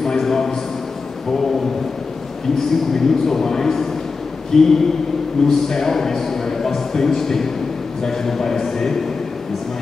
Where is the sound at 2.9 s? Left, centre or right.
Centre.